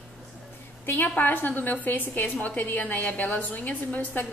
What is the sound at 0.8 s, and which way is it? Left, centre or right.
A woman's voice, left.